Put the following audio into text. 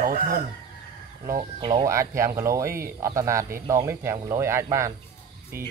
គីឡូធ្ងន់គីឡូអាច5គីឡូអីអត់តាណាទេដងនេះ5គីឡូអាចបានពី។